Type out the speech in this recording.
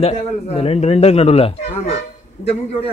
இந்த ரெண்டுக்கு நடுவில். ஆமாம், இந்த மூங்கியோட.